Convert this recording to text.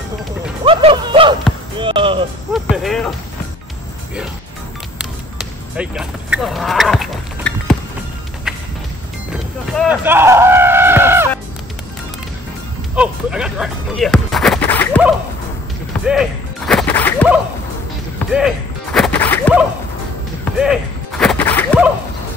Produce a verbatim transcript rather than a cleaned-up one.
What the fuck? Whoa. What the hell? Yeah. Hey, got it. Ah. Ah. Oh, I got it right. Yeah. Hey. Hey. Hey.